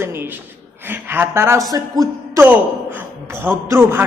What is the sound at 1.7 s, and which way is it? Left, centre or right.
Speech, right.